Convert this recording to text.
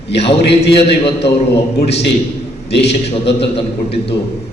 ಯಾವ ರೀತಿಯನ್ನು ಇವತ್ತು ಅವರು ಒಗ್ಗೂಡಿಸಿ ದೇಶಕ್ಕೆ ಸ್ವತಂತ್ರ ತಂದು ಕೊಟ್ಟಿದ್ದು.